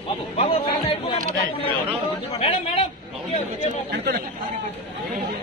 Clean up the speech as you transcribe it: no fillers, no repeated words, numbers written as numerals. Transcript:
Madam madam.